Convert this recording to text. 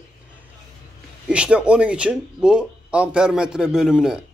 İşte onun için bu ampermetre bölümüne.